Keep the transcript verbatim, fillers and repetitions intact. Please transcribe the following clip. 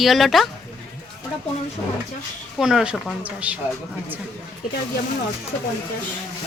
ইয়েলোটা? ওটা পনেরোশো পঞ্চাশ। পনেরোশো পঞ্চাশ, আচ্ছা। এটা যেমন নশো পঞ্চাশ।